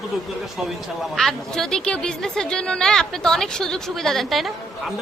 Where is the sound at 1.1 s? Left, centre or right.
Centre.